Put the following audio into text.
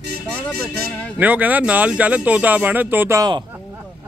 تاں بیٹھا۔ نہیں، اوہ کہندا نال چل، طوطا بن طوطا۔